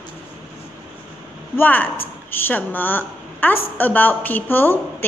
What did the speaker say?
What 什么？ Ask about people.